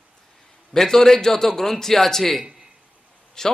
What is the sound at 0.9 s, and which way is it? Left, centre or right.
A man's voice, centre.